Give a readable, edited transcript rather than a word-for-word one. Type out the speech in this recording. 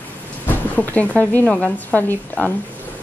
Sie guckt den Calvino ganz verliebt an.